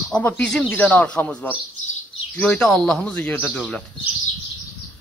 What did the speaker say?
Amma bizim bir dənə arxamız var. Göydə Allahımız, yerdə dövlətimiz.